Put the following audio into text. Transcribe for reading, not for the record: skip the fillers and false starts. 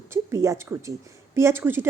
হচ্ছে পেঁয়াজ কুচি। পেঁয়াজ কুচিটা।